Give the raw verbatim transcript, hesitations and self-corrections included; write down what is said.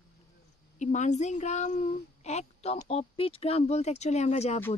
এই মার্জিং গ্রাম একদম অফবিট গ্রাম বলতে অ্যাকচুয়ালি আমরা যা।